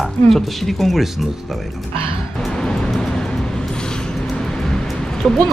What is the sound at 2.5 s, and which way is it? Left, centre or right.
Music, centre.